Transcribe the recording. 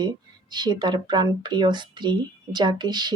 সে তার প্রাণপ্রিয় স্ত্রী, যাকে সে।